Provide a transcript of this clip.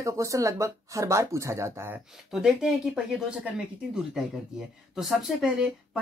का क्वेश्चन लगभग हर बार पूछा जाता है। तो देखते हैं कि पहिए दो चक्कर में कितनी दूरी तय करती है। तो सबसे पहले।